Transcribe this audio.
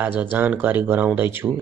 आज जानकारी गराउँदैछु।